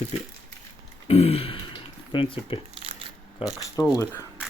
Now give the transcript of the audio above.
В принципі, так, столик.